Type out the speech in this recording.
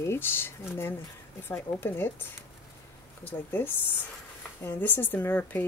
And then if I open it, it goes like this. And this is the mirror page.